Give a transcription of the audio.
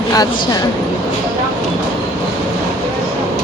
আচ্ছা।